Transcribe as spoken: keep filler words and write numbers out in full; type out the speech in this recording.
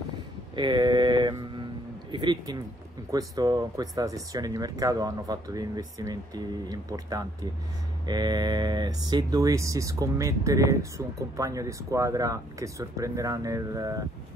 Eh, I Friedkin in, questo, in questa sessione di mercato hanno fatto degli investimenti importanti. Eh, se dovessi scommettere su un compagno di squadra che sorprenderà nel,